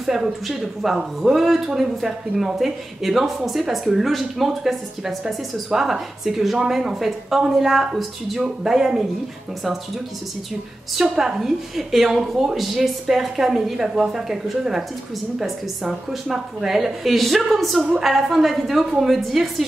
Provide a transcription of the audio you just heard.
Faire retoucher, de pouvoir retourner vous faire pigmenter, et ben foncez, parce que logiquement, en tout cas c'est ce qui va se passer ce soir, c'est que j'emmène en fait Ornella au studio by Amélie. Donc c'est un studio qui se situe sur Paris et en gros j'espère qu'Amélie va pouvoir faire quelque chose à ma petite cousine parce que c'est un cauchemar pour elle. Et je compte sur vous à la fin de la vidéo pour me dire si